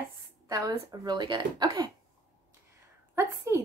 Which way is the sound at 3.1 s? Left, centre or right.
Right.